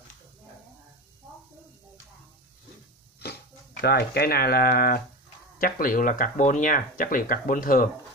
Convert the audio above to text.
Rồi, cái này là chất liệu là carbon nha, chất liệu carbon thường.